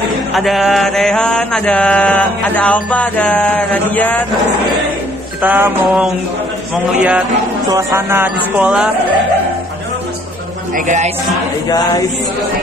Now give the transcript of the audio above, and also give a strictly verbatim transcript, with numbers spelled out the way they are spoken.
Ada Rehan, ada ada Alfa, ada Radian. Kita mau mau ngeliat suasana di sekolah. Hey guys. Hey guys.